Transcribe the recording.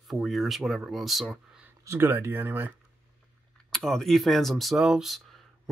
4 years, whatever it was. So it was a good idea anyway. The eFans themselves